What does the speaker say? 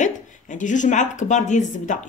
عندي جوج معالق كبار ديال الزبدة.